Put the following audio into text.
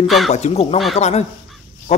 Trong quả trứng khủng long này các bạn ơi. Có.